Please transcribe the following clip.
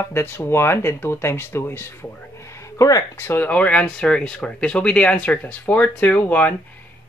That's 1. Then 2 times 2 is 4. Correct. So our answer is correct. This will be the answer, class. 4, 2, 1.